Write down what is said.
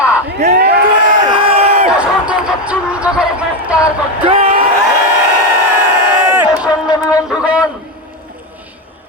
দোসরদেরকে চিহ্নিত করে গ্রেফতার করতে। সংগ্রামী বন্ধুগণ।